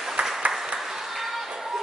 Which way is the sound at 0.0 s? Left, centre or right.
Centre.